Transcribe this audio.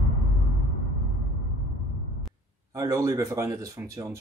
Hallo liebe Freunde des Funktions.